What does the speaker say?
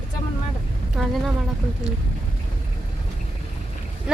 ಅದನ್ನ ಮಾಡಕ್ ಕುಂತೀನಿ.